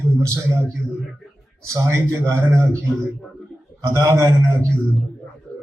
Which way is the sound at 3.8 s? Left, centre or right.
Right.